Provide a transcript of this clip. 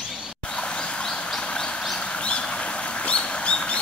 (no speech)